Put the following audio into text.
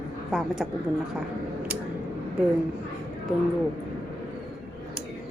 ฝากมาจากอุบลนะคะ เบิงเบิงลูก